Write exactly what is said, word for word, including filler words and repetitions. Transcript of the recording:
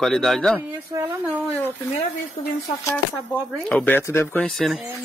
Qualidade dela? Não conheço ela não. Eu, a primeira vez que eu vi na sua casa essa abóbora aí. O Beto deve conhecer, né? É.